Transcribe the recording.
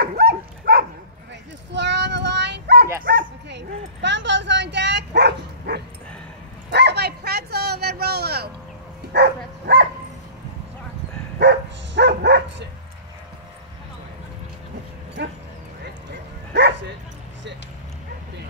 All right, is this Flora on the line? Yes. Okay, Bumbo's on deck. Followed by Pretzel, then Rolo. Sit. Sit. Sit.